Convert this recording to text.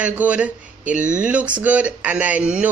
Good, it looks good, and I know.